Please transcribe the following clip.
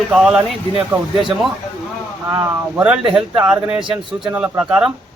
కావాలని దీని యొక్క ఉద్దేశము. World health organisation సూచనల ప్రకారం.